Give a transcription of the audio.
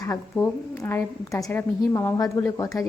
থাকবো। আর তাছাড়া মিহির মামা ভাত বলে কথা।